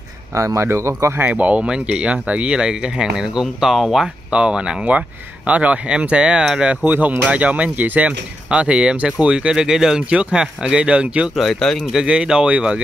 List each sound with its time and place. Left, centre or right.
0.3 s speech: right
1.2 s speech: centre
4.3 s speech: centre
6.8 s speech: right
11.3 s speech: centre
11.9 s speech: centre